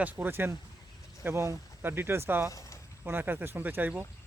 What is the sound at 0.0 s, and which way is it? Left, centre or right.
Speech, right.